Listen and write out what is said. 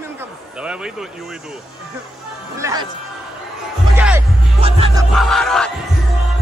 Давай выйду и уйду. Блять. Окей, вот это поворот!